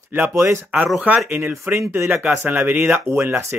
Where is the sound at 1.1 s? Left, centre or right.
Right.